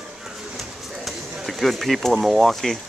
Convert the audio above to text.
The good people of Milwaukee.